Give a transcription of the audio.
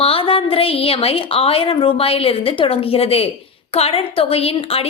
மாதாந்திர EMI 1000 ரூபாயிலிருந்து தொடங்குகிறது. கடன் தொகையின்.